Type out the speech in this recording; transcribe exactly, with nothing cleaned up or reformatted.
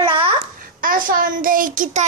ら遊んでいきたい。